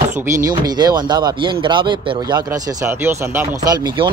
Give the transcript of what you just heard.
Subí ni un video, andaba bien grave, pero ya gracias a Dios andamos al millón.